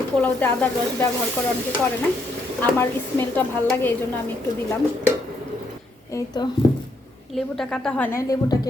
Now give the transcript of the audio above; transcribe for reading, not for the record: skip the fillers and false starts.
পোলাওতে আদার রস ব্যবহার করে, অনেকে করে না। আমার স্মেলটা ভাল লাগে, এই জন্য আমি একটু দিলাম। এই তো লেবুটা কাটা হয় না, লেবুটাকে।